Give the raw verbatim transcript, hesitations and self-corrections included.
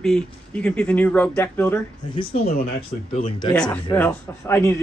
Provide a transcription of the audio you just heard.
Be you can be the new rogue deck builder. He's the only one actually building decks in here. yeah, Well, I need to.